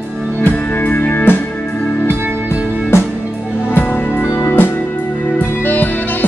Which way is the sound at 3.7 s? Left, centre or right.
Left.